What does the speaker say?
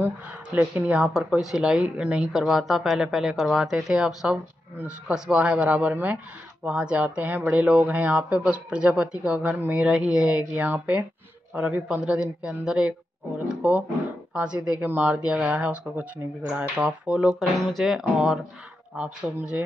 लेकिन यहाँ पर कोई सिलाई नहीं करवाता, पहले पहले करवाते थे, अब सब कस्बा है बराबर में, वहाँ जाते हैं, बड़े लोग हैं यहाँ पे। बस प्रजापति का घर मेरा ही है एक यहाँ पे। और अभी 15 दिन के अंदर एक औरत को फांसी दे के मार दिया गया है, उसका कुछ नहीं बिगड़ा है। तो आप फॉलो करें मुझे और आप सब मुझे।